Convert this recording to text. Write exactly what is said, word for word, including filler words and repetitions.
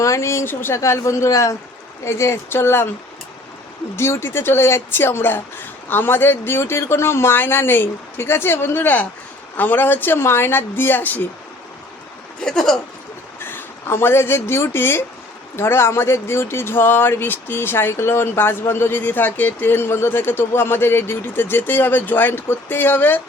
Morning, শুভ সকাল বন্ধুরা। এই যে চললাম ডিউটিতে, চলে যাচ্ছি আমরা। আমাদের ডিউটির কোনো মায়না নেই, ঠিক আছে বন্ধুরা? আমরা হচ্ছে মায়না দিয়ে আসি, তাই তো? আমাদের যে ডিউটি, ধরো আমাদের ডিউটি ঝড় বৃষ্টি সাইক্লোন, বাস বন্ধ যদি থাকে, ট্রেন বন্ধ থাকে, তবু আমাদের এই ডিউটিতে যেতেই হবে, জয়েন্ট করতেই হবে।